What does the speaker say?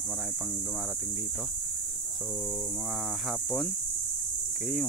Marami pang dumarating dito. So mga hapon. Okay,